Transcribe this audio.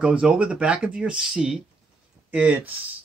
Goes over the back of your seat. It's